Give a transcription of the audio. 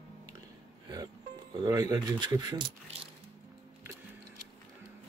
Yeah, got the right edge inscription.